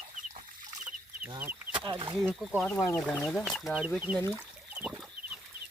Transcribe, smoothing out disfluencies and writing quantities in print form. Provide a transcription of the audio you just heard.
అది ఎక్కువ కోత బాగుపడ్డాను కదా దాడి పెట్టిందన్ని.